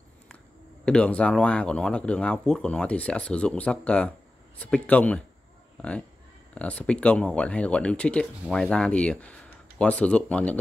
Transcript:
Cái đường ra loa của nó là cái đường output của nó thì sẽ sử dụng jack Speakon này. Đấy. Speakon nó gọi hay là gọi Neutrik ấy. Ngoài ra thì có sử dụng vào những.